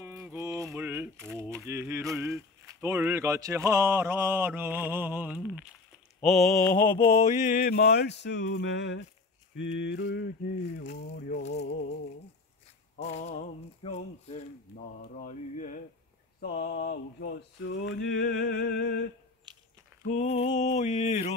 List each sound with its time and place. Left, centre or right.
0.0 s speech: centre
6.2 s mantra: centre
7.1 s mantra: left
9.6 s a sound: left
10.8 s mantra: left
12.9 s speech: left
16.3 s mantra: left
19.5 s a sound: centre
20.1 s speech: left